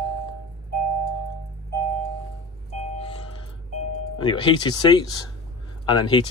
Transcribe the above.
And you've got heated seats and then heated